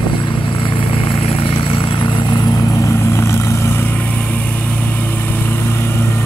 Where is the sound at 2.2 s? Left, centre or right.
Left.